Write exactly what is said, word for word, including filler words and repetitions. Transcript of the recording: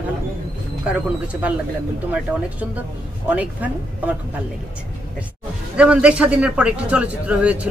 ভালো, কারো কোনো কিছু ভালো লাগলে আমি বলি তোমার এটা অনেক সুন্দর, অনেক ভালো, আমার খুব ভালো লেগেছে। যেমন দেশ স্বাধীনের পর একটি চলচ্চিত্র হয়েছিল।